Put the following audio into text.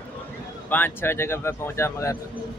5-6 जगह पर पहुंचा मगर।